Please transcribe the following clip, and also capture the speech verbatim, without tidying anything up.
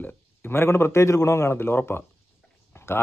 ഇവന്മാരെ കൊണ്ട് പ്രത്യേകിച്ചൊരു ഗുണവും കാണത്തില്ല, ഉറപ്പാ.